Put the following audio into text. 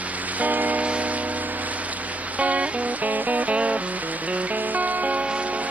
(no speech)